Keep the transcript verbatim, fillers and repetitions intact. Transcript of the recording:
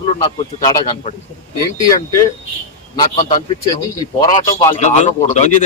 నాకు కొంచెం తేడా కనపడింది. ఏంటి అంటే, నాకు కొంత అనిపించేది, ఈ పోరాటం వాళ్ళకి ఆగకూడదు.